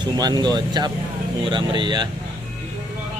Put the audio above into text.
Cuman gocap, murah meriah.